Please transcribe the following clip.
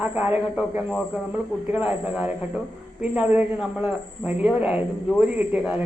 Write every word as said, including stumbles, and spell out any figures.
ആ കാലഘട്ടമൊക്കെ അങ്ങ് ഓർക്കുക. നമ്മൾ കുട്ടികളായിരുന്ന കാലഘട്ടവും പിന്നെ അത് കഴിഞ്ഞ് നമ്മൾ വലിയവരായതും ജോലി കിട്ടിയ കാലഘട്ടവും.